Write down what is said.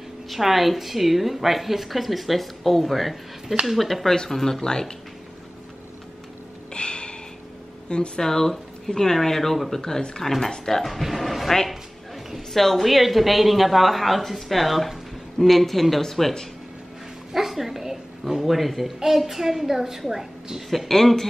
Trying to write his Christmas list over. This is what the first one looked like. And so he's gonna write it over because it's kind of messed up, right? So we are debating about how to spell Nintendo Switch. That's not it. Well, what is it? Nintendo Switch. It's an